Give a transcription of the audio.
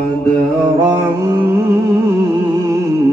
قدرا.